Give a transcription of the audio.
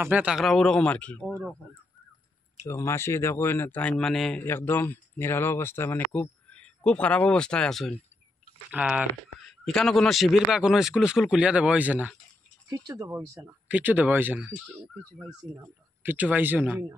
আপনি তাকরা ওরকম আর কি। ওরকম। তো মাসি দেখুন, তাইন মানে একদম নিরালো অবস্থা, মানে খুব খুব খারাপ অবস্থায় আছইন। আর এখানো কোনো শিবির বা কোনো স্কুল স্কুল খুলিয়া দেওয়া হইছে না? কিচ্ছু দেওয়া হইছে না। কিচ্ছু দেওয়া হইছে না? কিছু পাইছি না আমরা। কিচ্ছু পাইছো না? জি না।